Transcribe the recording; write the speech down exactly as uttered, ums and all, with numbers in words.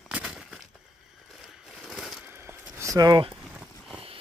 So.